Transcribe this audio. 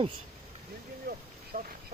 Bilgim yok.